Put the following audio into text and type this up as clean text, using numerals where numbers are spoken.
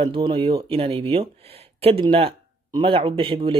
Doonayo inaan iibiyo, kadibna magac u bixi buu.